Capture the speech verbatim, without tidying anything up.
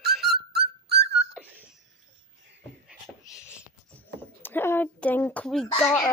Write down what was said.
I think we got.